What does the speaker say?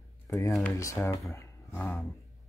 But yeah, they just have